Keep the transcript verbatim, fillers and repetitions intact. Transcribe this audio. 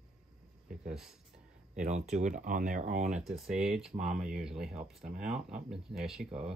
because they don't do it on their own at this age. Mama usually helps them out. Oh, and there she goes.